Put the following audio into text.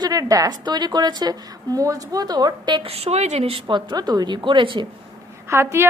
Dash তৈরি করেছে, মজবুত ও টেকসই জিনিসপত্র তৈরি করেছে। হাতিয়ার।